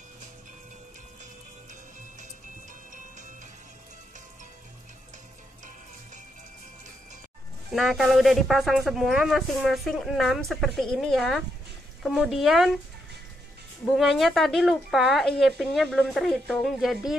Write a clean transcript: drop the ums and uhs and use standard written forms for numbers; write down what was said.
Nah, kalau udah dipasang semua masing-masing 6 seperti ini ya. Kemudian bunganya tadi lupa, EY pinnya belum terhitung, jadi